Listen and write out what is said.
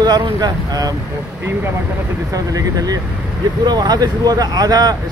हूँ इनका टीम का माशाल्लाह से जिस तरह से लेके चलिए। ये पूरा वहाँ से शुरू हुआ था, आधा।